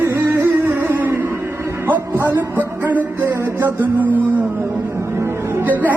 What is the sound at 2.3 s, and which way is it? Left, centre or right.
Music, right.